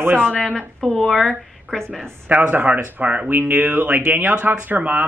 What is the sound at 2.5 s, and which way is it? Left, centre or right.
Speech, right.